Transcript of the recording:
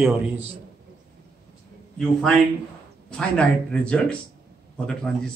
Theories. You find finite results for the transition.